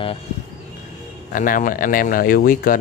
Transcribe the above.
Anh em nào yêu quý kênh.